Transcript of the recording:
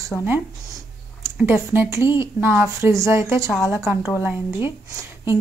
Definitely నా fridge అయితే చాలా కంట్రోల్ అయింది.